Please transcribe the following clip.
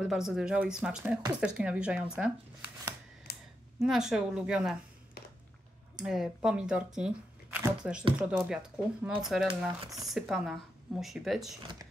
Bardzo dojrzałe i smaczne. Chusteczki nawilżające. Nasze ulubione pomidorki. To też jutro do obiadku. Mozzarella sypana musi być.